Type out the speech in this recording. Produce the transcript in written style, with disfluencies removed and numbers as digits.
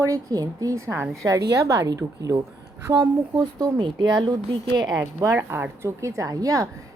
পরে ক্ষেন্তি স্নান সারিয়া বাড়ি ঢুকিল। সম্মুখস্থ মেটে আলুর দিকে একবার আড়চোখে চাহিয়া।